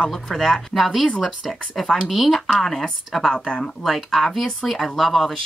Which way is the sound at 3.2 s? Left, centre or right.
Left.